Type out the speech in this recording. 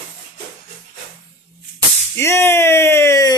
Yay!